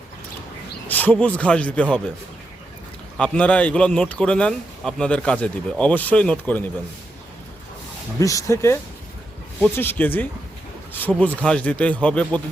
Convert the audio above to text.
সবুজ ঘাস দিতে হবে। আপনারা এগুলো নোট করে নেন, আপনাদের কাজে দিবে, অবশ্যই নোট করে নেবেন। 20 থেকে 25 কেজি সবুজ ঘাস দিতেই হবে প্রতিদিন।